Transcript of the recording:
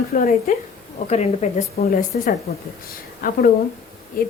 Floor అయితే ఒక 2 పెద్ద స్పూన్లు వేస్తే సరిపోతుంది. అప్పుడు ఈ